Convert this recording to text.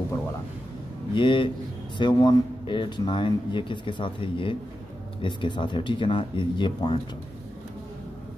ऊपर वाला। ये 7 8 9 ये किसके साथ है? ये इसके साथ है, ठीक है ना। ये पॉइंट।